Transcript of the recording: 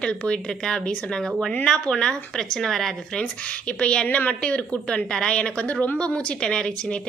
போயிட்டுருக்கேன் அப்படின்னு சொன்னாங்க. ஒன்றா போனால் பிரச்சனை வராது ஃப்ரெண்ட்ஸ். இப்போ என்னை மட்டும் இவர் கூப்பிட்டு வந்துட்டாரா, எனக்கு வந்து ரொம்ப மூச்சு திணறிச்சு நேற்று.